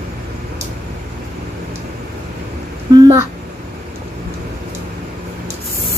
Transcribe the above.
M.